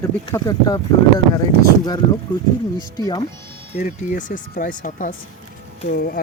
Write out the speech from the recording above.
এটা বিখ্যাত একটা ফ্লোরিডার ভ্যারাইটি সুগার লো, প্রচুর মিষ্টি আম। এর TSS প্রায় 27। তো।